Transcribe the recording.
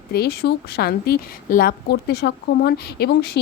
সুখ শান্তি লাভ করতে সক্ষম হন এবং।